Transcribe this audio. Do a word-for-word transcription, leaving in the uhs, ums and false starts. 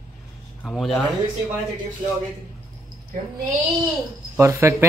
આ મોજા. રણવીરસિંહ પાસેથી ટિપ્સ લેવા ગઈ હતી? નહીં. પરફેક્ટ.